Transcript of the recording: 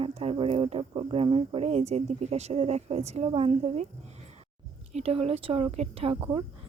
তারপরে ওটা প্রোগ্রামের পরে এই যে দীপিকার সাথে দেখা হয়েছিল, বান্ধবী। এটা হলো চড়কের ঠাকুর।